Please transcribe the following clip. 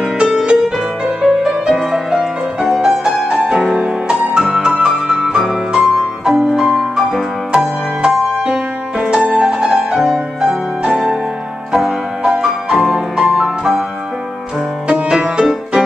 (no speech)